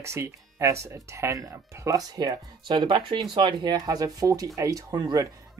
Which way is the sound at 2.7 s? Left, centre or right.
Right.